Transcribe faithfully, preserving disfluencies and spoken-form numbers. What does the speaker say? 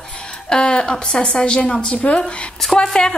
Euh, hop, ça, ça gêne un petit peu. Ce qu'on va faire,